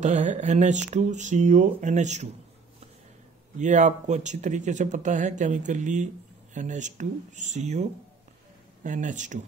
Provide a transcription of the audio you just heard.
है NH2 CO NH2, ये आपको अच्छी तरीके से पता है chemically NH2 CO NH2।